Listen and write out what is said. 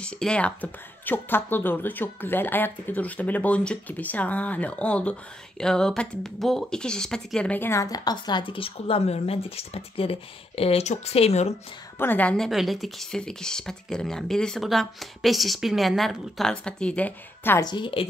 İle yaptım. Çok tatlı durdu. Çok güzel. Ayaktaki duruşta böyle boncuk gibi şahane oldu. Bu iki şiş patiklerime genelde asla dikiş kullanmıyorum. Ben dikişli patikleri çok sevmiyorum. Bu nedenle böyle dikişsiz iki şiş patiklerimden birisi bu da. 5 şiş bilmeyenler bu tarz patiği de tercih edebilir.